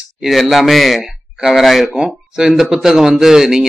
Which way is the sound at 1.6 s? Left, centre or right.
Centre.